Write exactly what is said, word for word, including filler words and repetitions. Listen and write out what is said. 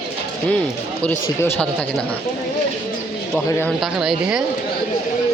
হুম, পরিস্থিতিও সাথে থাকে না। পকেটে এখন টাকা নাই দেখে।